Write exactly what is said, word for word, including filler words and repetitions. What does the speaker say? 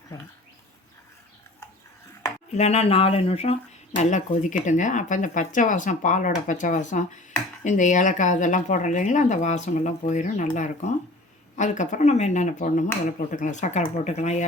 இல்லைன்னா நாலு நிமிஷம் நல்லா கொதிக்கட்டுங்க. அப்போ இந்த பச்சை வாசம், பாலோட பச்சை வாசம், இந்த ஏலக்காய் அதெல்லாம் போடுறோம் இல்லைங்களா, அந்த வாசமெல்லாம் போயிடும், நல்லாயிருக்கும். அதுக்கப்புறம் நம்ம என்னென்ன போடணுமோ அதில் போட்டுக்கலாம். சர்க்கரை போட்டுக்கலாம்.